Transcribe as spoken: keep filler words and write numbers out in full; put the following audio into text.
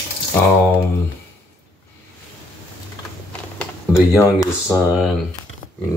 Um, the youngest son, you